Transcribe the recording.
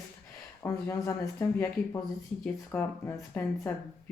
On związany z tym, w jakiej pozycji dziecko spędza.